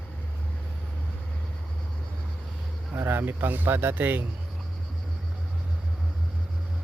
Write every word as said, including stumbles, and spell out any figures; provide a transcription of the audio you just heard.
Marami pang padating.